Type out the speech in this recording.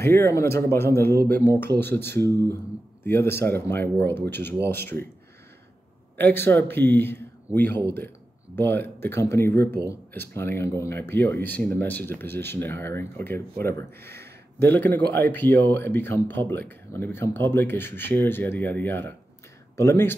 Here, I'm going to talk about something a little bit more closer to the other side of my world, which is Wall Street. XRP, we hold it, but the company Ripple is planning on going IPO. You've seen the message, the position they're hiring. Okay, whatever. They're looking to go IPO and become public. When they become public, issue shares, yada, yada, yada. But let me